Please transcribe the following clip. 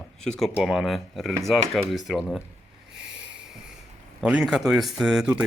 Wszystko połamane, rdza z każdej strony. No linka to jest tutaj.